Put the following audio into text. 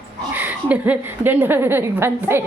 Doon nagbantay.